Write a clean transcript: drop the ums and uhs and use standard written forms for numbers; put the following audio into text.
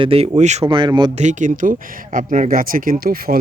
দেই, ওই সময়ের মধ্যেই কিন্তু আপনার গাছে কিন্তু ফল।